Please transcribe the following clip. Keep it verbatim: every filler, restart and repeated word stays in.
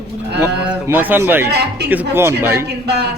মসান ভাই, কিছু কন ভাই। কিংবা।